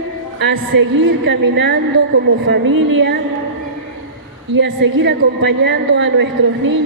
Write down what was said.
A seguir caminando como familia y a seguir acompañando a nuestros niños.